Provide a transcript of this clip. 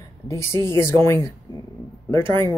DC is going, they're trying